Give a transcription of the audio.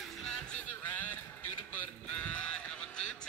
Slide to the right, do the butterfly, have a good time.